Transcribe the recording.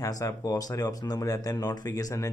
यहाँ से आपको बहुत सारे ऑप्शन मिल जाते हैं। नोटिफिकेशन है।